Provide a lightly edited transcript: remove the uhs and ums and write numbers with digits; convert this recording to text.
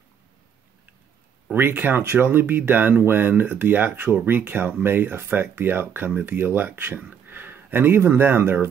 Recount should only be done when the actual recount may affect the outcome of the election. And even then, there are